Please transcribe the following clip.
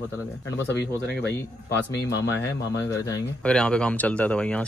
पता लगा। एंड बस अभी सोच रहे हैं कि भाई पास में ही मामा है, मामा के घर जाएंगे। अगर यहाँ पे काम चलता है तो भाई यहाँ।